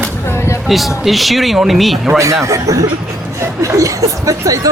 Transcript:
It's shooting only me right now. Yes, but I don't.